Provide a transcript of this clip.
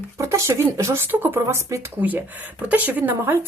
Про те, що він жорстоко про вас пліткує, про те, що він намагається.